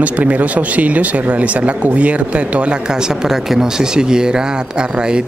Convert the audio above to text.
Los primeros auxilios es realizar la cubierta de toda la casa para que no se siguiera a raíz.